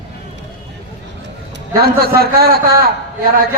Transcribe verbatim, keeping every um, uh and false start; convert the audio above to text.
ज्यांचं सरकार आता या राज्यात.